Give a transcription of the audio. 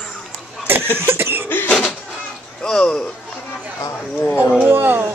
Oh. Whoa. Whoa.